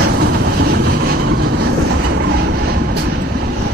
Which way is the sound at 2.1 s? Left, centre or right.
Right.